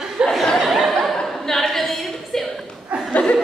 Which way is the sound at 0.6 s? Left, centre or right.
Centre.